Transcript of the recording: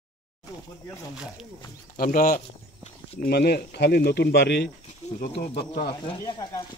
আমরা মানে খালি নতুন বাড়ি, যত বাচ্চা আছে।